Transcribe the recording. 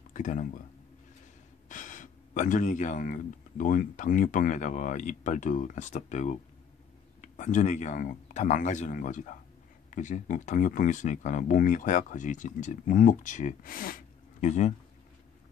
그렇게 되는 거야. 완전히 그냥 노인 당뇨병에다가 이빨도 messed up 되고 완전히 그냥 다 망가지는 거지 다. 그지? 당뇨병 있으니까 몸이 허약하지. 이제 못 먹지. 그지?